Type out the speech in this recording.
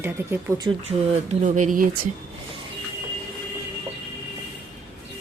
এটা থেকে প্রচুর ধুলো বেরিয়েছে।